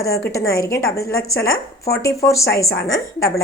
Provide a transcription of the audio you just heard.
അത് കിട്ടുന്നതായിരിക്കും. XXL 44 സൈസാണ്. ഡബിൾ.